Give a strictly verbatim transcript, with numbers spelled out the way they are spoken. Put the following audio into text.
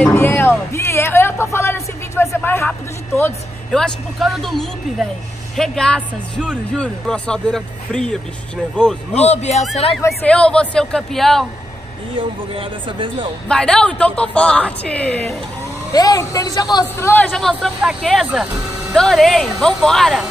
Biel, Biel, eu tô falando, esse vídeo vai ser mais rápido de todos. Eu acho que por causa do loop, velho. Regaças, juro, juro. Uma suadeira fria, bicho, de nervoso. Ô, Biel, será que vai ser eu ou você o campeão? Ih, eu não vou ganhar dessa vez, não. Vai não? Então tô forte. Eita, ele já mostrou, já mostrou fraqueza. Adorei, vambora.